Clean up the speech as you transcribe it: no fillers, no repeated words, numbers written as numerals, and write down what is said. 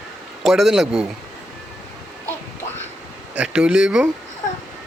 কয়টা দিন লাগবো? একটা হইলে হইব।